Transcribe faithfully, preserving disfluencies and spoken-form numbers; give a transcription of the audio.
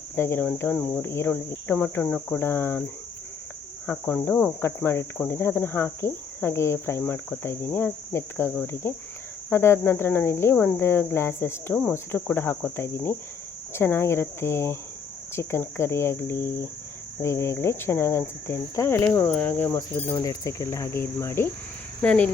ಇರುವಂಥ ಒಂದು ಮೂರು ಈರುಳ್ಳಿ, ಟೊಮೊಟೊ ಹಣ್ಣು ಕೂಡ ಹಾಕ್ಕೊಂಡು ಕಟ್ ಮಾಡಿ ಇಟ್ಕೊಂಡಿದ್ದೆ. ಅದನ್ನು ಹಾಕಿ ಹಾಗೆ ಫ್ರೈ ಮಾಡ್ಕೊತಾ ಇದ್ದೀನಿ ಅದು ಮೆತ್ತಗಾಗೋವರೆಗೆ. ಅದಾದ ನಂತರ ನಾನಿಲ್ಲಿ ಒಂದು ಗ್ಲಾಸಷ್ಟು ಮೊಸರು ಕೂಡ ಹಾಕ್ಕೋತಾ ಇದ್ದೀನಿ. ಚೆನ್ನಾಗಿರುತ್ತೆ ಚಿಕನ್ ಕರಿ ಆಗಲಿ ಗ್ರೇವಿ ಆಗಲಿ ಚೆನ್ನಾಗಿ ಅನಿಸುತ್ತೆ ಅಂತ ಹೇಳಿ ಹಾಗೆ ಮೊಸರನ್ನ ಒಂದು ಎರಡು ಸೆಕೆಂಡ್ ಹಾಗೆ ಇದು ಮಾಡಿ ನಾನಿಲ್ಲಿ.